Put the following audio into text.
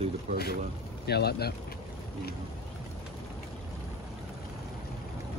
Do the pergola. Yeah, I like that. Mm-hmm.